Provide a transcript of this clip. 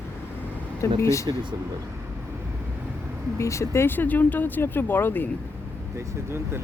এটা 23শে ডিসেম্বর। 23শে জুনটা হচ্ছে সবচেয়ে বড় দিন। 23শে জুন।